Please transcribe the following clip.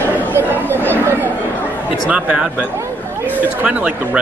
It's not bad, but it's kind of like the